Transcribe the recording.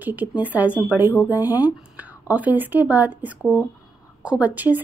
देखिए कितने साइज़ में बड़े हो गए हैं। और फिर इसके बाद इसको खूब अच्छे से।